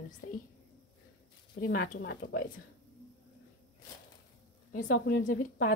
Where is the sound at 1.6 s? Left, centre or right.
Left.